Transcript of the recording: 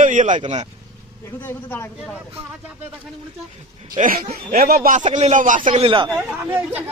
ইয়ে লাগতো না। এ বাবা, বাসাকে লিলা, বাসাকে লিলা।